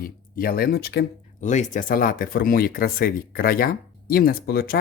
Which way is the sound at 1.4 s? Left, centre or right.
Left.